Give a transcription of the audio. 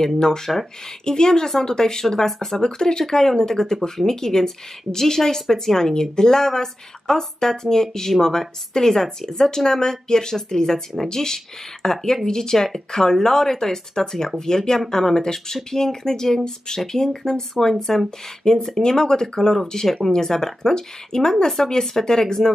Noszę. I wiem, że są tutaj wśród Was osoby, które czekają na tego typu filmiki, więc dzisiaj specjalnie dla Was ostatnie zimowe stylizacje. Zaczynamy. Pierwsza stylizacja na dziś. Jak widzicie, kolory to jest to, co ja uwielbiam, a mamy też przepiękny dzień z przepięknym słońcem, więc nie mogło tych kolorów dzisiaj u mnie zabraknąć. I mam na sobie sweterek znowu.